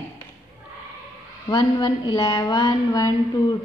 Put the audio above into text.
1 1 11, 1 2.